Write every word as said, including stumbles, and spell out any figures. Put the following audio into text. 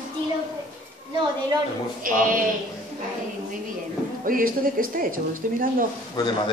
No, del óleo. Eh, ay, muy bien. Oye, ¿esto de qué está hecho? Porque estoy mirando. Pues de madera.